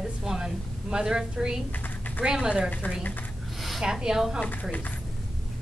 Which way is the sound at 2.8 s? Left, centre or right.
Centre.